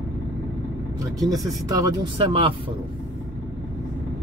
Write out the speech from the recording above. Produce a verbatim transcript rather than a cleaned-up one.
Aqui necessitava de um semáforo.